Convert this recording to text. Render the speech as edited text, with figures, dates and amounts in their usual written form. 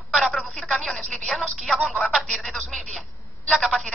Para producir camiones livianos Kia Bongo a partir de 2010. La capacidad